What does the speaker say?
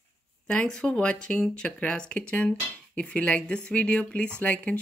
Thanks for watching Chakra's Kitchen. If you like this video, please like and